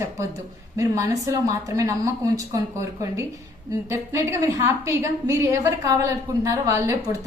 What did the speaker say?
చెప్పొద్దు. మీరు మనసులో మాత్రమే నమ్మకం ఉంచుకొని కోరుకోండి. డెఫినెట్గా మీరు హ్యాపీగా మీరు ఎవరు కావాలనుకుంటున్నారో వాళ్ళే పుడతారు.